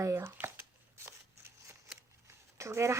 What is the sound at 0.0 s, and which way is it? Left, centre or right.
Speech, right.